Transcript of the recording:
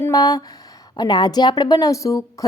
અને આજે આપણે બનાવશું.